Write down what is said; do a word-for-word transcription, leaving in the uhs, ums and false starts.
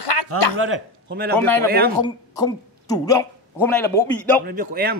Khác. Không, đây đây. Hôm nay là hôm nay là bố không không chủ động, hôm nay là bố bị động. Hôm nay việc của em.